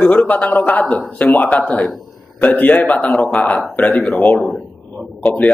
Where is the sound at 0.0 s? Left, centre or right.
Centre.